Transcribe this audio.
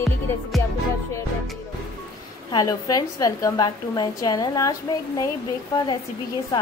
Daily की recipe आपके साथ शेयर करती रहूँ। Hello friends, welcome back to my channel. आज मैं एक नई ब्रेकफास्ट रेसिपी के साथ।